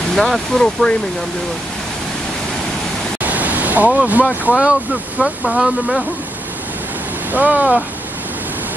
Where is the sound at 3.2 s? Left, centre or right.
Centre.